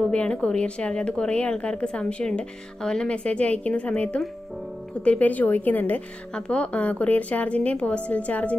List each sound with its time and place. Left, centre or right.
0.1 s a woman's voice: left
5.2 s a woman's voice: left
6.3 s a woman's voice: left